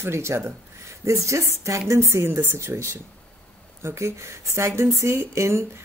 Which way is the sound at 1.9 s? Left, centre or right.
Right.